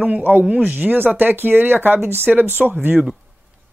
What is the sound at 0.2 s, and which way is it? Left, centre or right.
Speech, right.